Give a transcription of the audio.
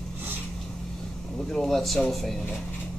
Look at all that cellophane in there.